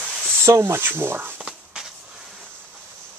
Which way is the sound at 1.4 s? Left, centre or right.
Centre.